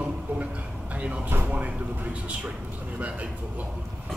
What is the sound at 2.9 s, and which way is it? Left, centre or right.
Speech, right.